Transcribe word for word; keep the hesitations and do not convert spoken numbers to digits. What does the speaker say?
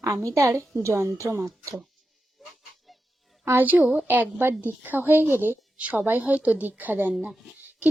আমি তার যন্ত্র মাত্র। আজও একবার দীক্ষা হয়ে গেলে সবাই হয়তো দীক্ষা দেন না।